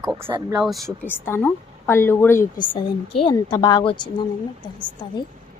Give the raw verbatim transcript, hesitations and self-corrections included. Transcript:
ఒకసారి బ్లౌజ్ చూపిస్తాను, పళ్ళు కూడా చూపిస్తుంది. దీనికి ఎంత బాగా వచ్చిందో మీకు తెలుస్తుంది.